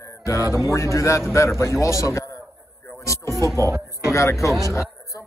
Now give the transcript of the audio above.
And the more you do that, the better. But you also got to, it's still football. You still got to coach. At some